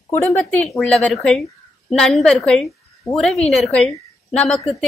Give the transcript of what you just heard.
குடும்பத்தில் உள்ளவர்கள், நண்பர்கள், உறவினர்கள், நமக்கு.